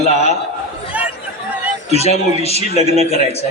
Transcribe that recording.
मला तुझ्या मुलीशी लग्न करायचं.